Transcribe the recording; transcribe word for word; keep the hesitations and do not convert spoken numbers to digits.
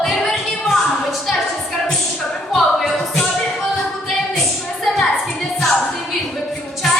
Володимир Іванович, та що скарбничка приховує у собі велику таємничку, смски не завжди він виключає.